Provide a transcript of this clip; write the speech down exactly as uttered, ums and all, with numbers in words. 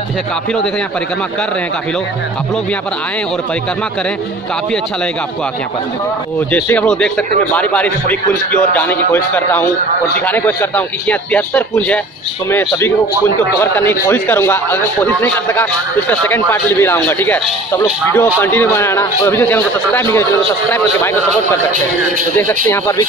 जैसे काफ़ी लोग देख रहे हैं यहाँ परिक्रमा कर रहे हैं, काफ़ी लोग। आप लोग भी यहाँ पर आएँ और परिक्रमा करें, काफ़ी अच्छा लगेगा आपको आके यहाँ पर। तो जैसे आप लोग देख सकते हैं, मैं बारी बारी से सभी कुंज की ओर जाने की कोशिश करता हूँ और दिखाने की कोशिश करता हूँ कि यहाँ तिहत्तर कुंज है, तो मैं सभी को कुंज को कवर करने की कोशिश करूँगा। अगर कोशिश नहीं कर सका तो इसका सेकंड पार्ट भी लाऊंगा, ठीक है। तो आप लोग वीडियो को कंटिन्यू बनाना और अभी जो चैनल को सब्सक्राइब नहीं किया, चैनल को सब्सक्राइब करके भाई को सपोर्ट कर सकते हैं। तो देख सकते हैं यहाँ पर भी।